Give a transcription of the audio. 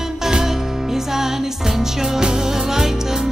Handbag is an essential item.